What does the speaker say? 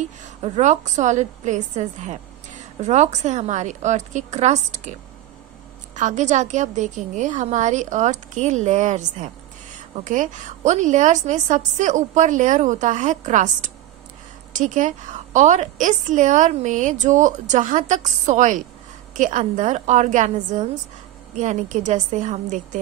Rock solid places है, rocks है हमारी अर्थ के क्रस्ट के। आगे जाके आप देखेंगे हमारी अर्थ की लेयर्स है। ओके, उन लेयर्स में सबसे ऊपर लेयर होता है क्रस्ट, ठीक है। और इस लेयर में जो जहां तक सॉइल के अंदर ऑर्गेनिजम्स, यानी कि जैसे हम देखते